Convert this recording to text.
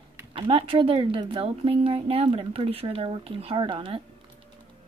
I'm not sure they're developing right now, but I'm pretty sure they're working hard on it.